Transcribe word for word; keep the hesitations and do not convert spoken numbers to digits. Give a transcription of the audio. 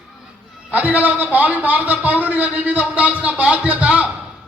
అది కదా ఒక భావి భారత పౌరునిగా నీ మీద ఉండాల్సిన బాధ్యత.